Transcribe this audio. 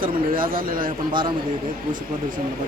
तर मंडळी, आज आलेलो आहे आपण बारामती येथे कृषी प्रदर्शनाला.